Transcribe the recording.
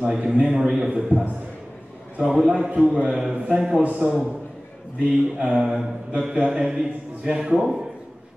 Like a memory of the past. So I would like to thank also the Dr. Elvis Zverko.